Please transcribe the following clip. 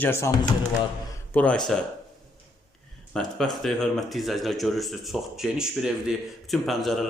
Digər sanuzeri var. Bura isə mətbəxdir. Hörmətli izləyicilər, görürsünüz, çox geniş bir evdir. Bütün pəncərələr.